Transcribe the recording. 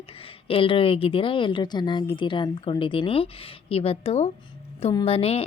ಎಲ್ಲರೂ ಹೇಗಿದ್ದೀರಾ? ಎಲ್ಲರೂ ಚೆನ್ನಾಗಿದ್ದೀರಾ ಅಂದ್ಕೊಂಡಿದ್ದೀನಿ. ಇವತ್ತು ತುಂಬಾ.